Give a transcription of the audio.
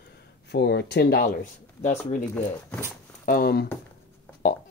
for $10. That's really good.